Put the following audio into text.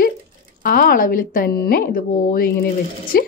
ആ അളവിൽ തന്നെ ഇതുപോലെ ഇങ്ങനെ വെച്ച്.